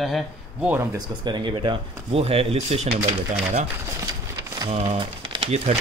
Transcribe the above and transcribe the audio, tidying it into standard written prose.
है वो और हम डिस्कस करेंगे बेटा, वो है इलस्ट्रेशन नंबर बेटा हमारा ये 30।